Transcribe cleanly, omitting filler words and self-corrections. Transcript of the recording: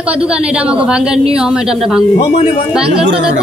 দোকান এটা আমাকে ভাঙ্গার নিয়ম, এটা আমরা ভাঙবো। ভাঙ্গার কথা।